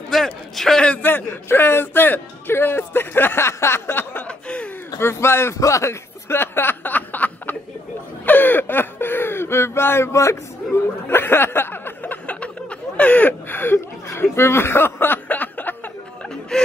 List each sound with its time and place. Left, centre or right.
0.1 s a sound: centre
1.0 s a man's voice: left
5.6 s chuckle: left
8.3 s speech: left
16.5 s chuckle: centre